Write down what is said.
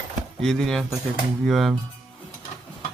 Jedynie, tak jak mówiłem,